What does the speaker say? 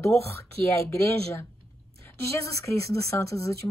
Que é a Igreja de Jesus Cristo dos Santos dos Últimos.